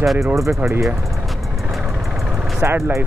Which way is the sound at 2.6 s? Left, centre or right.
Right.